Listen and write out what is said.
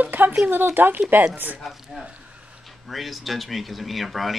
Comfy little doggy beds. Marie doesn't judge me because I'm eating a brownie.